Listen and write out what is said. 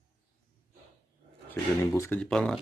Chegando em busca de